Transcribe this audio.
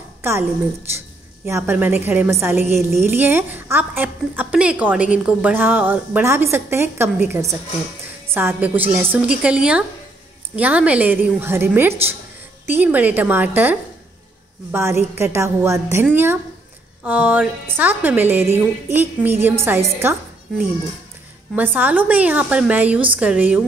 काली मिर्च। यहाँ पर मैंने खड़े मसाले ये ले लिए हैं। आप अपने अकॉर्डिंग इनको बढ़ा भी सकते हैं, कम भी कर सकते हैं। साथ में कुछ लहसुन की कलियाँ, यहाँ मैं ले रही हूँ हरी मिर्च, 3 बड़े टमाटर, बारीक कटा हुआ धनिया और साथ में मैं ले रही हूँ एक मीडियम साइज़ का नींबू। मसालों में यहाँ पर मैं यूज़ कर रही हूँ।